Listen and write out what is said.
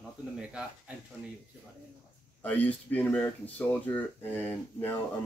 နော်သူနာမည်က Anthony ဖြစ်ပါတယ်။ I used to be an American soldier, and now I'm